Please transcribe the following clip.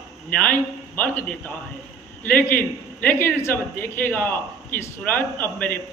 न्याय बरत देता है। लेकिन जब देखेगा कि सूरज अब मेरे।